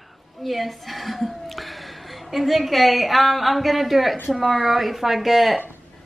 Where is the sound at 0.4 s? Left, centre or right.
Centre.